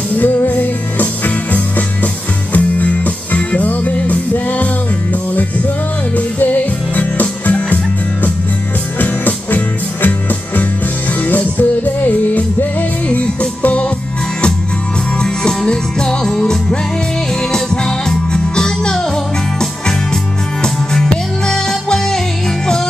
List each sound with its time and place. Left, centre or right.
0.5 s music: left
6.1 s music: left
11.2 s music: left
15.2 s music: centre
18.3 s music: centre
20.6 s music: centre